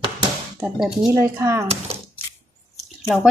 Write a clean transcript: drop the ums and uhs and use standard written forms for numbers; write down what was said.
ตัดแบบนี้เลยค่ะ เราก็